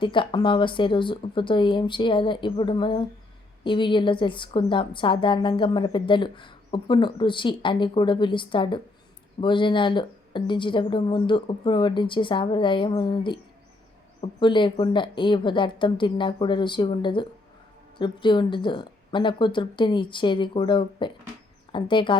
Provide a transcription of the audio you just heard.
కార్తీక అమావాస్య రోజు ఉప్పుతో ఏం చేయాలో ఇప్పుడు మనం ఈ వీడియోలో తెలుసుకుందాం. సాధారణంగా మన పెద్దలు ఉప్పును రుచి అని కూడా పిలుస్తాడు. భోజనాలు వడ్డించేటప్పుడు ముందు ఉప్పును వడ్డించే సాంప్రదాయం ఉంది. ఉప్పు లేకుండా ఏ పదార్థం తిన్నా కూడా రుచి ఉండదు, తృప్తి ఉండదు. మనకు తృప్తిని ఇచ్చేది కూడా ఉప్పే. అంతేకాదు.